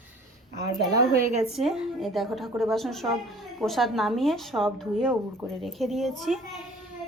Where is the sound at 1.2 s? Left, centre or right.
Right.